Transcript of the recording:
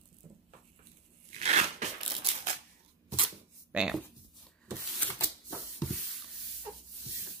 Bam.